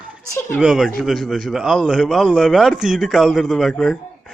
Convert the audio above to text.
Şuna bak, şuna şuna şuna. Allah'ım Allah'ım, her şeyini kaldırdı bak bak.